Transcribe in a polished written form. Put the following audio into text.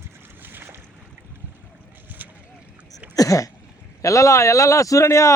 ఎల్లలా ఎల్లలా సూరణ్య.